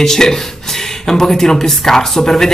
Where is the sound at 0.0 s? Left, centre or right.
Centre.